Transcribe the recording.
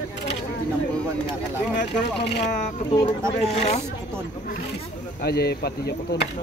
Iti number one nga kalaban. Yung nga, ma'am, nga katulong ko na ito, ha? Tapos, kuton. Ay, pati ya kuton.